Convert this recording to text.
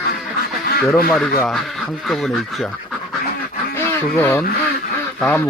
여러 마리가 한꺼번에 있죠. 그건 다음.